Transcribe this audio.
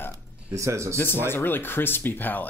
This has a really crispy palate.